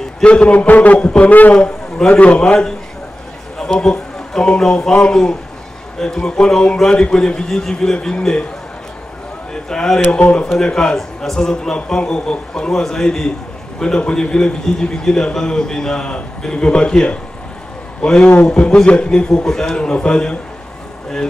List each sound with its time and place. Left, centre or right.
0.2 s a man's voice: left
1.6 s a man's voice: centre
2.1 s a man's voice: left
2.4 s a man's voice: centre
5.9 s a man's voice: centre
9.5 s speech: centre
10.1 s a man's voice: left